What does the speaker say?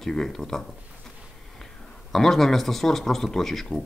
Activate, вот так вот. А можно вместо source просто точечку.